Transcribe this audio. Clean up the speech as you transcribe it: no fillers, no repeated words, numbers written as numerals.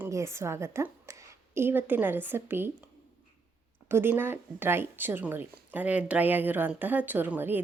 ಗೆ ಸ್ವಾಗತ. ಇವತ್ತಿನ ರೆಸಿಪಿ ಪುದೀನ ಡ್ರೈ ಚುರುಮುರಿ, ಅಂದರೆ ಡ್ರೈ ಆಗಿರುವಂತಹ ಚುರುಮುರಿ.